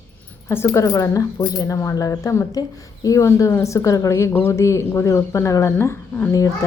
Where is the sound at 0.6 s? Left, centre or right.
Left.